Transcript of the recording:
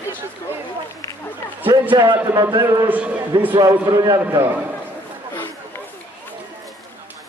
Cięciała Tymoteusz, Wisła Ustronianka.